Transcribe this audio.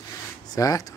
Certo?